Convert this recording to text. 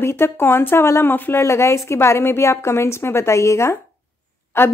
अभी तक कौन सा वाला मफलर लगा है इसके बारे में भी आप कमेंट्स में बताइएगा। अब।